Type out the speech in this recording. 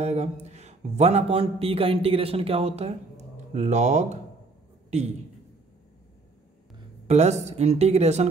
आएगा। 1 upon T का integration क्या होता है, log t plus integration.